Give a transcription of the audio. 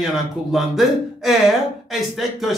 yana kullandı. Estek.